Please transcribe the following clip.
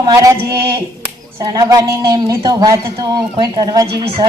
અમારા જે સણાબાની ને એમની તો વાત તો કોઈ કરવા જેવી.